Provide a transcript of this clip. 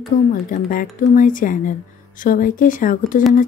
Welcome back to my channel. সবাইকে স্বাগত জানাচ্ছি।